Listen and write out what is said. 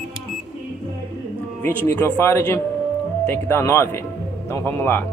20 microfarad, tem que dar 9. Então vamos lá.